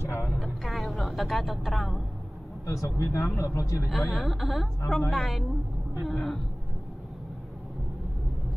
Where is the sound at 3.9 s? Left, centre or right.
Centre.